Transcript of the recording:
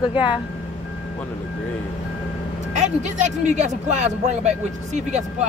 Guy. One of the grades. Just ask him if he got some pliers and bring them back with you. See if he got some pliers.